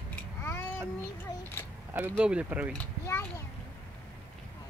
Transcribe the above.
A kto bude prvý? Ja neviem.